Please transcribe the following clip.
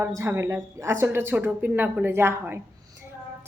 ঝামেলা, আঁচলটা ছোটো, পিন না করলে যা হয়।